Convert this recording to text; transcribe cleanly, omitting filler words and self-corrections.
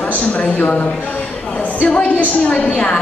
Вашим районом. З сьогоднішнього дня.